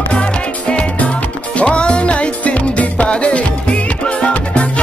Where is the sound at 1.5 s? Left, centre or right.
Left.